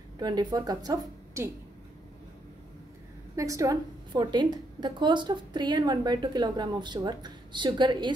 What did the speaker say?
24 cups of tea. Next one, 14th, the cost of 3 and 1/2 kilogram of sugar is.